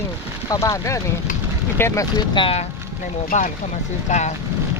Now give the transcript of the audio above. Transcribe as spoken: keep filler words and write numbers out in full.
เข้าบ้านเด้อนี่พี่เพชรมาซื้อกาในหมู่บ้านเข้ามาซื้อกา